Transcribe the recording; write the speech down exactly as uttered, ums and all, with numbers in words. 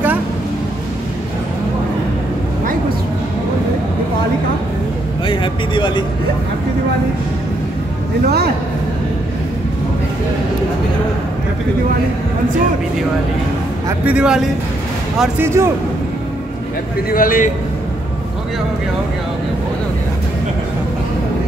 का नहीं कुछ दीपावली का भाई happy Diwali. Happy Diwali. Hello happy Diwali. Mansoor happy Diwali. Happy Diwali. और सीजू हैप्पी दिवाली। हो गया हो गया हो गया हो गया बहुत हो गया।